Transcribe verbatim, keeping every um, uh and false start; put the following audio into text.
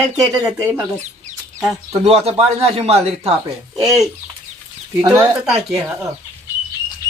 છે એટલે જતો એ મગજ. હા. તો દોતે પાડી નાખ્યું માલિક થાપે. એ પીતો અને- તો તાર કે હા.